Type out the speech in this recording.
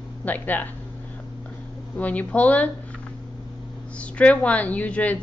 Like that. When you pull it, straight one usually.